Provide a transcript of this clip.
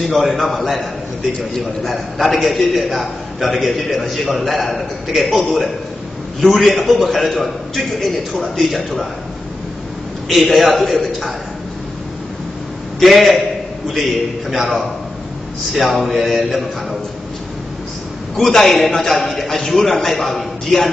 ရင်ကောင်တွေနောက်မှာလိုက်လာတယ်မသိကျွန်တော်ရင်ကောင်တွေလိုက်လာဒါတကယ်ဖြစ်ဖြစ်ဒါတကယ်ဖြစ်ဖြစ်နော်ရင်ကောင်တွေလိုက်လာတယ်တကယ်ပုတ်သိုးတယ်လူတွေအပုတ်မခံတော့ကျွန်တော်ကျွတ်ကျွတ်အိမ်နဲ့ထုတ်တာတေးကြထုတ်တာအေးတရားသူ့အိမ်ပဲချတယ်ကဲဦးလေးရေခင်ဗျားတော့ဆရာအောင်လည်းလက်မခံတော့ဘူးကုတိုက်ရင်လည်းနောက်ကျပြီတဲ့အယိုးရလိုက်ပါပြီဒီ။